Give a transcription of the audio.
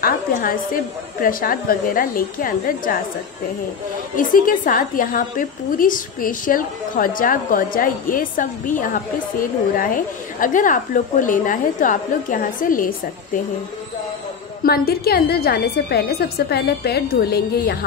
आप यहाँ से प्रसाद वगैरह लेके अंदर जा सकते हैं। इसी के साथ यहाँ पे पूरी स्पेशल खोजा गौजा ये सब भी यहाँ पे सेल हो रहा है। अगर आप लोग को लेना है तो आप लोग यहाँ से ले सकते हैं। मंदिर के अंदर जाने से पहले सबसे पहले पैर धो लेंगे यहाँ।